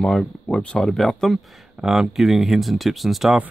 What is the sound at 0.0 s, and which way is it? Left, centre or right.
Speech, centre.